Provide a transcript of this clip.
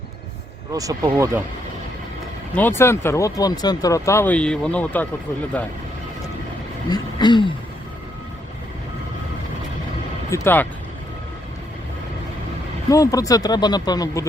Хороша погода. Ну, центр, от вам центр Оттави, і воно отак от виглядає. І так. Ну, про це треба, напевно, буде.